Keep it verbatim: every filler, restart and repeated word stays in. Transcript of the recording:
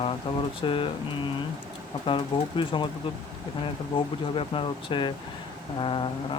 তারপর হচ্ছে আপনার বহুব্রীহি সমাস, এখানে বহুব্রীহি হবে আপনার হচ্ছে।